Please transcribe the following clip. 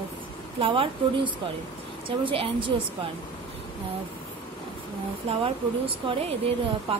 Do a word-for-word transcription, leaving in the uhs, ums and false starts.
Flower produce করে, যেমন হচ্ছে angiosperm flower produce করে, এদের।